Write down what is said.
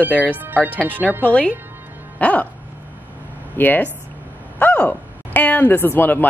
So there's our tensioner pulley. Oh, yes. Oh, and this is one of my